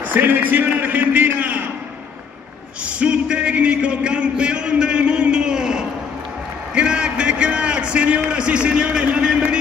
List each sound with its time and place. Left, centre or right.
0.1 s a man's voice: right
3.0 s speech: centre
6.7 s a sound: centre